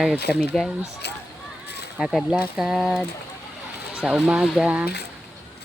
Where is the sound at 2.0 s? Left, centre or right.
Centre.